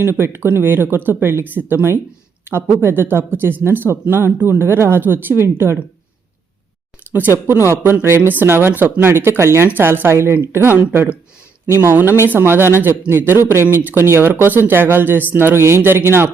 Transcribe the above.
నిన్ను పెట్టుకుని వేరొకరితో పెళ్లికి సిద్ధమై అప్పు పెద్ద తప్పు చేసిందని స్వప్న అంటూ ఉండగా రాజు వచ్చి వింటాడు. నువ్వు చెప్పు, నువ్వు అప్పుని ప్రేమిస్తున్నావా అని స్వప్న అడిగితే కళ్యాణ్ చాలా సైలెంట్గా ఉంటాడు. నీ మౌనమే సమాధానం చెప్తుంది. ఇద్దరూ ప్రేమించుకొని ఎవరి కోసం త్యాగాలు చేస్తున్నారు? ఏం జరిగినా.